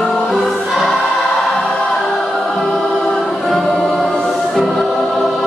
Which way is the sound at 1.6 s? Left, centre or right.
Centre.